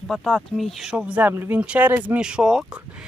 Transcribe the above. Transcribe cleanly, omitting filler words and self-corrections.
Батат мій йшов в землю. Він через мішок.